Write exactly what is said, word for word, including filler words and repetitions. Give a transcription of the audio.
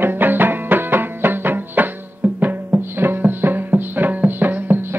(no speech)